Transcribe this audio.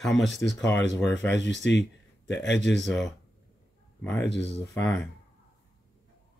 How much this card is worth. As you see, the edges are, my edges are fine.